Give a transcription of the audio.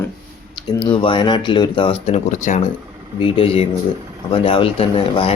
ഇന്ന് വയനാട്ടിലെ ഒരു ദിവസത്തിനെ കുറിച്ചാണ് വീഡിയോ ചെയ്യുന്നത്. അപ്പം രാവിലെ തന്നെ.